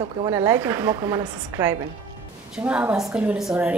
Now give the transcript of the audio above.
Ku yi mana liking kuma ku yi mana subscribing. Jama'a masu kallo da saurare.